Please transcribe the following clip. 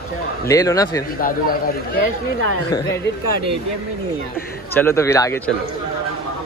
ले लो ना फिर। दादू भाई का कैश नहीं लाया, credit card ATM में नहीं है यार। चलो तो फिर आगे चलो।